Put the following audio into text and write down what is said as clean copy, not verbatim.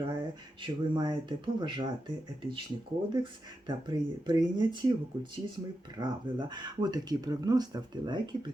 Що ви маєте поважати етичний кодекс та прийняті в окультизмі правила. Отакий прогноз, ставте лайки.